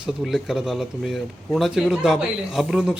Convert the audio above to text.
उल्लेख करत आला तुम्ही, कोणाच्या विरुद्ध पहिले. अब्रू.